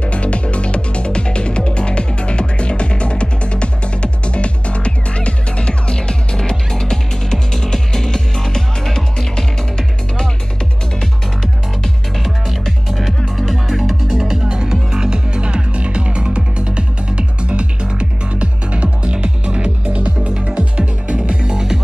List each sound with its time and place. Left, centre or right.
0.0 s music: left; by 10.3 s centre
12.3 s music: centre
13.5 s music: centre
14.0 s music: right
21.3 s music: right